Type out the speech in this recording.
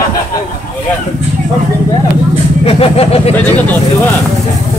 Bây giờ.